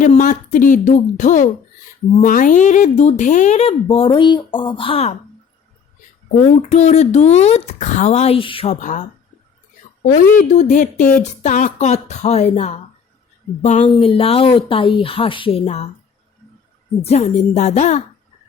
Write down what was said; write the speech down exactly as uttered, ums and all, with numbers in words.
মাতৃদুগ্ধ, মায়ের দুধের বড়ই অভাব, কৌটোর দুধ খাওয়াই স্বভাব। ওই দুধে তেজ তাকত হয় না, বাংলাও তাই হাসে না। জানেন দাদা?